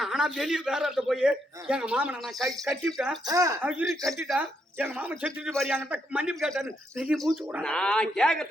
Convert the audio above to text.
ஆனா வெளியே வேற இடத்த போய் எங்க மாமனை நான் கட்டிவிட்டேன், இரு கட்டிட்டேன், எங்க மாமன் செத்துட்டு பாரு, என்கிட்ட மன்னிப்பு கேட்டாரு, வெளியே மூச்சு விடாத. நான் கேட்க.